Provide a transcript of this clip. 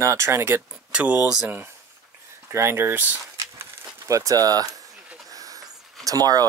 Not trying to get tools and grinders, but tomorrow.